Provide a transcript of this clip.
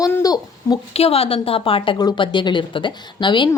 ಒಂದು ಮುಖ್ಯವಾದಂತಹ ಪಾಠಗಳು, ಪದ್ಯಗಳಿರ್ತದೆ. ನಾವೇನು.